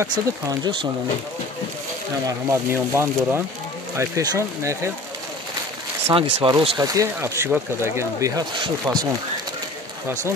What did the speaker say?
150 сомонӣ. Марҳамат, миёнбанд доранд. Ай пешон нехел санги Сваровски обшивать кардагиам. Беҳад хушрӯ, фасон фасон.